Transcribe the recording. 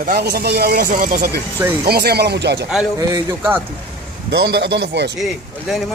¿Te están acusando de una violación entonces a ti? Sí. ¿Cómo se llama la muchacha? Yocati. ¿De dónde fue eso? Sí, ordene.